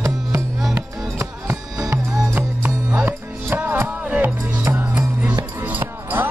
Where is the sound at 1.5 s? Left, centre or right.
Right.